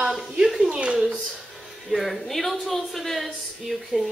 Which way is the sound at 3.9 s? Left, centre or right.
Right.